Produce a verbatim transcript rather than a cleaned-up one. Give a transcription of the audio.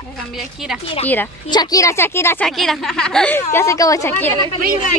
Le cambié a Kira. Kira. Shakira, Shakira, Shakira. Casi como Shakira.